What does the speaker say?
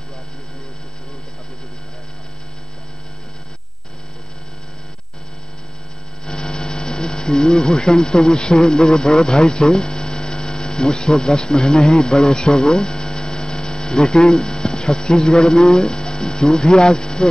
जो आपने हमें कुछ समय उनके साथ में जो बिताया था। केयूर भूषण तो मुझसे मेरे बड़े भाई थे, मुझसे 10 महीने ही बड़े थे वो, लेकिन छत्तीसगढ़ में जो भी आज।